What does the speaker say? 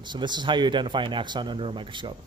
So this is how you identify an axon under a microscope.